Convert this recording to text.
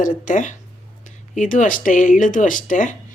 ಬರುತ್ತೆ. ಇದು ಅಷ್ಟೇ, ಎಳ್ಳುದು ಅಷ್ಟೇ.